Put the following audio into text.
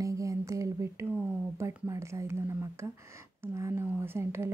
ಅಂತ ಹೇಳ್ಬಿಟ್ಟು ಒಬ್ಬಟ್ಟು ಮಾಡ್ತಾಯಿದ್ಲು ನಮ್ಮಕ್ಕ. ನಾನು ಸೆಂಟ್ರಲ್.